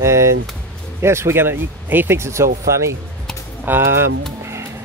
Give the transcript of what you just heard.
And yes, we're gonna. He thinks it's all funny.